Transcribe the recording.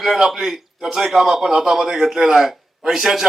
आपली, त्याचंही काम आपण हातामध्ये घेतलेलं आहे. पैशाच्या.